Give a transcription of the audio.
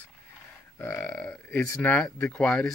It's not the quietest.